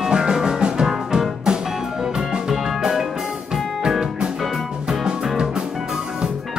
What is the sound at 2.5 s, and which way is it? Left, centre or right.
Music, centre.